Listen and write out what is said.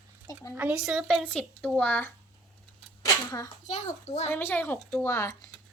แต่มัน อันนี้ซื้อเป็น 10 ตัวนะคะ ไม่ใช่หกตัว เอ้ยไม่ใช่ 6 ตัว